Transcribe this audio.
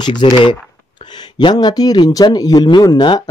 ཤིག་ཟེར་རེ། ཡང་ང་ཏི་རིན་ཅན་ཡུལ་མི་འུན་ན།